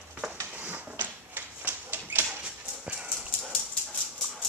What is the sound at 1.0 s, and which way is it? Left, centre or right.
Typewriter, right.